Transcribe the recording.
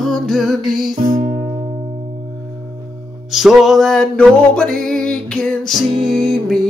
Underneath, so that nobody can see me.